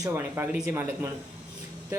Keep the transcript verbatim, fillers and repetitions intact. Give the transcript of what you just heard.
हिशोबाने पागडीचे मालक म्हणून. तर.